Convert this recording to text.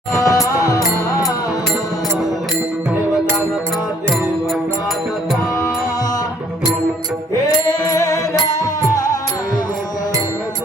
देव जाणता, देव जाणता हे.